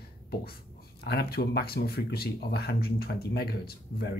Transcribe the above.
Both. And up to a maximum frequency of 120 megahertz. Very